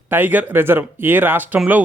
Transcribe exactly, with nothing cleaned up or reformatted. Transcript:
Tiger reserve ఏ రాష్ట్రంలో?